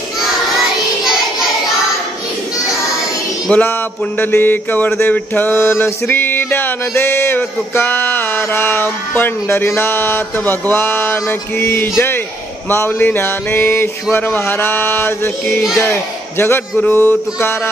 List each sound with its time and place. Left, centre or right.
3.5 s a sound: centre
4.2 s mantra: left
5.0 s music: left
16.8 s mantra: left